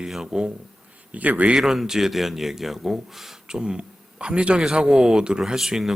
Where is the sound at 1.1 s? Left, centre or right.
Right.